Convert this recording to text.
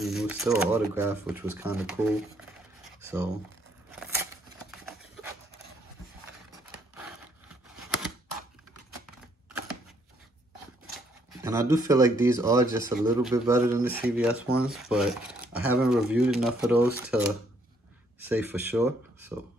It was still an autograph, which was kind of cool. So, and I do feel like these are just a little bit better than the CVS ones, but I haven't reviewed enough of those to say for sure. So.